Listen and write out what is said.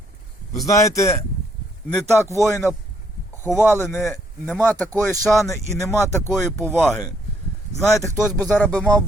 Ви знаєте, не так воїна ховали, нема такої шани і нема такої поваги. Знаєте, хтось би зараз би мав.